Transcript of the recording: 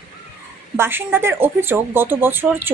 বাসিন্দাদের অভিযোগ, গত বছর